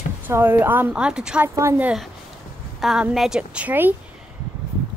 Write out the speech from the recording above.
So I have to try find the magic tree.